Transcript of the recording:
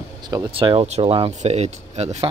It's got the Toyota alarm fitted at the